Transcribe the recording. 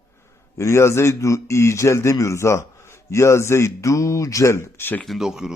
Yani ya Zeydu icel demiyoruz ha. Ya Zeydu cel şeklinde okuyoruz.